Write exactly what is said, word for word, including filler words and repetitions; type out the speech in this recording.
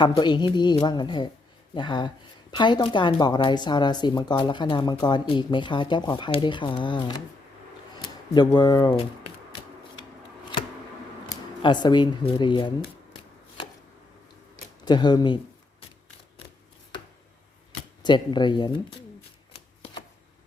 ทำตัวเองให้ดีว่างั้นเถอะนะคะไพ่ต้องการบอกอะไรชาวราศีมังกรลัคนามังกรอีกไหมคะ แก้วขอไพ่ด้วยค่ะ The World อัศวินถือเหรียญ The Hermit เจ็ดเหรียญ